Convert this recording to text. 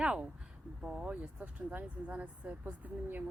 Białą, bo jest to oszczędzanie związane z pozytywnymi emocjami.